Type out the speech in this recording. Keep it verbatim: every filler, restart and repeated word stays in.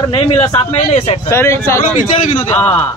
नहीं मिला, साथ में ही नहीं सेट। सर एक साथ पीछे विनोद। हाँ।